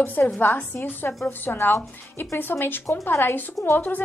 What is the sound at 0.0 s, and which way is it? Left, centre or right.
A woman's voice, left.